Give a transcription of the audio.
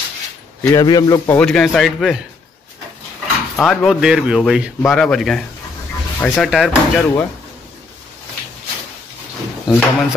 ये अभी हम लोग पहुंच गए साइड पे। आज बहुत देर भी हो गई, 12 बज गए। ऐसा टायर पंचर हुआ। जमन।